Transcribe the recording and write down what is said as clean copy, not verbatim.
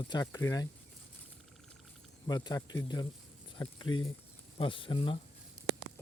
চাকরি নাই বা চাকরির জন্য চাকরি পাচ্ছেন না।